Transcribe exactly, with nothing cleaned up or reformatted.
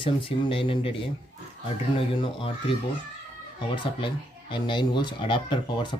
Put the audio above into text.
S M SIM nine hundred A Arduino Uno R three board power supply and nine volts adapter power supply.